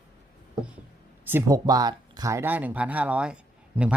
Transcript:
16 บาทขายได้ 1,500